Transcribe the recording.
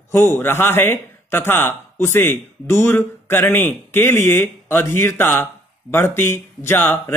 हो रहा है तथा उसे दूर करने के लिए अधीरता बढ़ती जा।